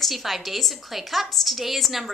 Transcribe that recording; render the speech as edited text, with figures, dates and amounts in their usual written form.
65 Days of Clay Cups. Today is number